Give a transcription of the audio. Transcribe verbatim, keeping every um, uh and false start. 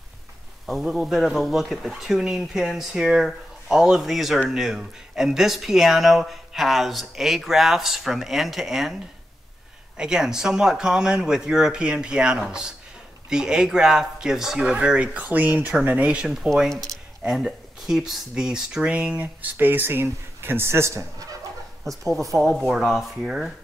A little bit of a look at the tuning pins here. All of these are new. And this piano has agraffes from end to end. Again, somewhat common with European pianos. The agraffe gives you a very clean termination point and keeps the string spacing consistent. Let's pull the fallboard off here.